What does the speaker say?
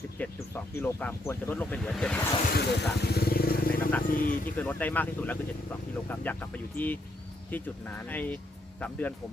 17.2 กิโลกรัมควรจะลดลงไปเหลือ 72 กิโลกรัม ในน้ำหนักที่เคยลดได้มากที่สุดแล้วคือ 72 กิโลกรัมอยากกลับไปอยู่ที่จุดนั้นใน 3 เดือนผม